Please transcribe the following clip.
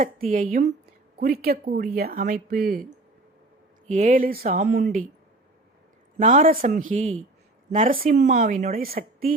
சக்தியையும் குறிக்கக்கூடிய அமைப்பு. 7 சாமுண்டி. நாரசம்ஹி நரசிம்மாவினுடைய சக்தி.